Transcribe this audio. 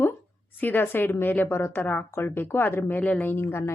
ಸೀದಾ ಸೈಡ್ ಮೇಲೆ ಬರೋ ಥರ ಹಾಕ್ಕೊಳ್ಬೇಕು. ಅದ್ರ ಮೇಲೆ ಲೈನಿಂಗನ್ನು.